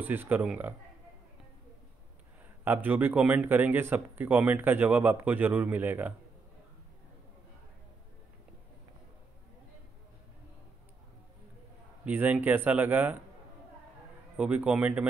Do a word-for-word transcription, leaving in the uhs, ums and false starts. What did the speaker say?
कोशिश करूँगा। आप जो भी कमेंट करेंगे सबके कमेंट का जवाब आपको ज़रूर मिलेगा। डिज़ाइन कैसा लगा वो भी कमेंट में।